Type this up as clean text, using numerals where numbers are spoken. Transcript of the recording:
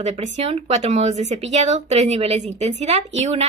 De presión, 4 modos de cepillado, 3 niveles de intensidad y una